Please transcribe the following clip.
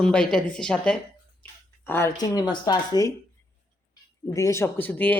বাইটা দিছি সাথে, আর চিংড়ি মাছ তো আছেই, দিয়ে সব কিছু দিয়ে।